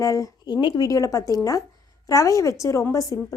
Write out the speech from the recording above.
இன்றைக்கி வீடியோவில் பார்த்தீங்கன்னா ரவையை வச்சு ரொம்ப சிம்பிள்.